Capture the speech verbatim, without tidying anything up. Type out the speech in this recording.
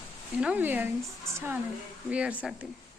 You know, wearing छान आहे विअरसाठी.